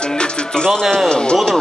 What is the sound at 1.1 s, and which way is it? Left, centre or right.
Speech, left.